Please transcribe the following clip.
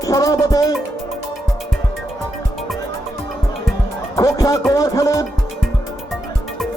সভাপতি খোকসা কুমারখালী।